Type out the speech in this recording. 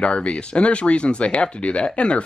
RVs. And there's reasons they have to do that, and they're